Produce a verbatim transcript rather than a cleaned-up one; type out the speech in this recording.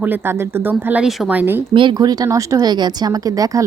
হলে তাদের তো দম ফেলারই সময় নেই। মেয়ের ঘড়িটা নষ্ট হয়ে গেছে, আমাকে দেখালো।